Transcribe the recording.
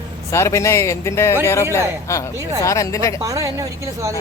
Sir പിന്നെ എന്തിന്റെ care ഓഫിലാണ്? Sir എന്തിന്റെ പണം എന്നെ ഒരിക്കലും സ്വാധീനിക്കില്ല.